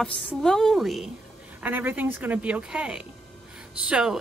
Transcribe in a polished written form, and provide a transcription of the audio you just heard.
Slowly, and everything's going to be okay. So